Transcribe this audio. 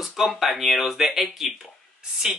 Compañeros de equipo. Si